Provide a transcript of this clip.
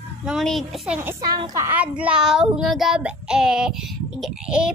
Nung isang ka adlaw nga gab-i,